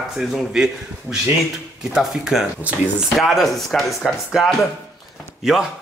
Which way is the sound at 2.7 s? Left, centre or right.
Right.